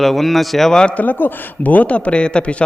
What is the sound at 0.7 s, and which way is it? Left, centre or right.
Speech, centre.